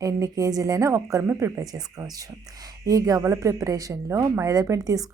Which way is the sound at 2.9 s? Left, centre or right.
Right.